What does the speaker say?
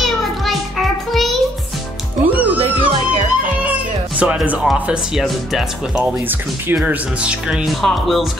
They would like airplanes. Ooh, they do like airplanes too. So at his office, he has a desk with all these computers and screens, Hot Wheels.